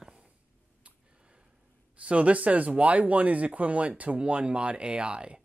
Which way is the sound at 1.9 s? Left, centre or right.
Right.